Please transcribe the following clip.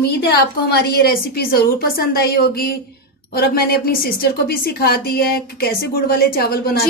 उम्मीद है आपको हमारी ये रेसिपी ज़रूर पसंद आई होगी। और अब मैंने अपनी सिस्टर को भी सिखा दी है कि कैसे गुड़ वाले चावल बनाते।